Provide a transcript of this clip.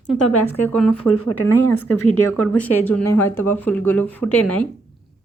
তবে আজকে কোনো ফুল ফোটে নাই, আজকে ভিডিও করবো সেই জন্যই হয়তো বা ফুলগুলো ফুটে নাই।